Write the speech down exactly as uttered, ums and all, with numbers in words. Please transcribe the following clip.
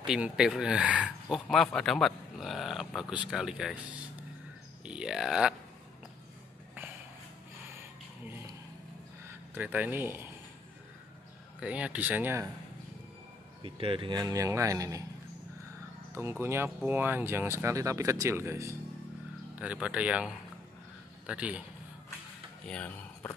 Tintir. Oh maaf, ada empat. Nah, bagus sekali guys. Iya. Kereta ini kayaknya desainnya beda dengan yang lain ini. Tungkunya panjang sekali tapi kecil guys, daripada yang tadi yang pertama.